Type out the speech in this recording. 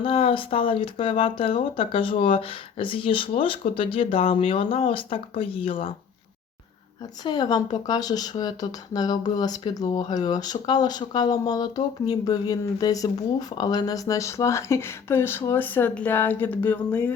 Вона стала відкривати рота, кажу, з'їж ложку, тоді дам. І вона ось так поїла. А це я вам покажу, що я тут наробила з підлогою. Шукала, шукала молоток, ніби він десь був, але не знайшла, і прийшлося для відбивних.